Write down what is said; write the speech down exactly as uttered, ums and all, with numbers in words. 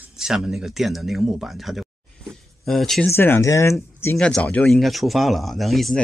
下面那个垫的那个木板，它就，呃，其实这两天应该早就应该出发了啊，然后一直在。